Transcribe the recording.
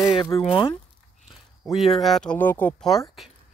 Hey everyone, we are at a local park.